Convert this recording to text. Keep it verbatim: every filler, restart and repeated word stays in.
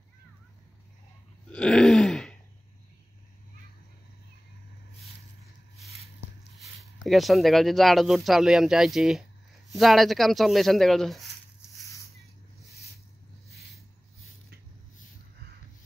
ठीक आहे, संध्याकाळची झाडाझूड चालू आहे आमच्या आईची, झाडाचं काम चालू आहे संध्याकाळचं.